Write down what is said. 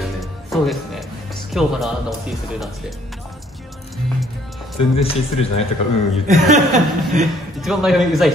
そうですね。今日からあなたもシースルー出して。全然シースルーじゃないとか、うんうん言ってる。一番前髪うざい。